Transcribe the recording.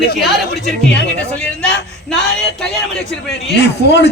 உனக்கு யாரை பிடிச்சிருக்கு என்கிட்ட சொல்லியிருந்தா நானே கல்யாணம் பண்ணி வச்சிருப்பேன். நீ போன்.